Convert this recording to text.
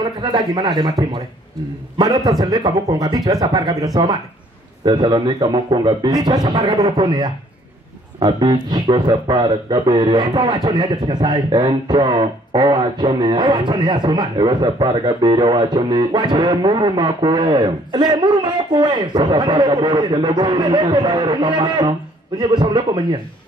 Kata da gima nade matimore. Mano Thesalonika mokwongo 5 verse 17 soma. Thesalonika mokwongo 5 5 verse 17 koniya. 5 verse 17. To owacho niya, jatich Nyasaye. En to owacho niya. Owacho niya, soma. E verse 17 owacho ni lemuru ma ok uweyo. Lemuru ma ok uweyo. Verse 18 kendo gouru ne Nyasaye erokamano. Onyiego som loko manyien.